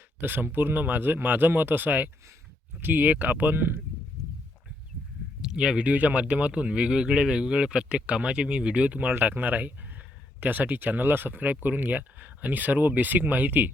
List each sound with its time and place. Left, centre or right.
0.2 s speech: right
3.5 s speech: right
5.4 s speech: centre
5.9 s speech: right